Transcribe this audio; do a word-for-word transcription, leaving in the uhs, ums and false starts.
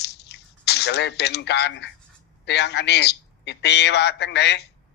ก็เลยเป็นการเตียงอันนี้สิตีว่าจังได